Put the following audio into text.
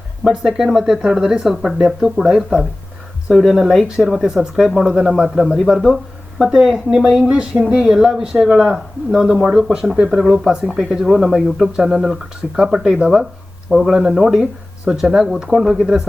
But second ಮತ್ತು ಥರ್ಡ್ದಲ್ಲಿ ಸ್ವಲ್ಪ depth ಕೂಡ ಇರ್ತವೆ. ಸೊ ವಿಡಿಯೋನ ಲೈಕ್, ಶೇರ್ ಮತ್ತು ಸಬ್ಸ್ಕ್ರೈಬ್ ಮಾಡೋದನ್ನು ಮಾತ್ರ ಮರಿಬಾರ್ದು. ಮತ್ತು ನಿಮ್ಮ ಇಂಗ್ಲೀಷ್, ಹಿಂದಿ ಎಲ್ಲ ವಿಷಯಗಳ ಒಂದು ಮಾಡೆಲ್ ಕ್ವಶನ್ ಪೇಪರ್ಗಳು, ಪಾಸಿಂಗ್ ಪ್ಯಾಕೇಜ್ಗಳು ನಮ್ಮ ಯೂಟ್ಯೂಬ್ ಚಾನಲ್ನಲ್ಲಿ ಸಿಕ್ಕಾಪಟ್ಟೆ ಇದ್ದಾವೆ. ಅವುಗಳನ್ನು ನೋಡಿ. ಸೊ ಚೆನ್ನಾಗಿ ಓದ್ಕೊಂಡು ಹೋಗಿದ್ರೆ.